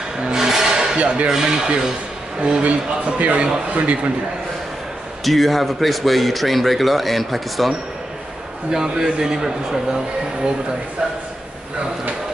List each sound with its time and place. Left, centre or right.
0.2 s a sound: centre
0.9 s speech: right
1.3 s a man's voice: centre
2.6 s a man's voice: right
5.2 s speech: centre
8.7 s a man's voice: centre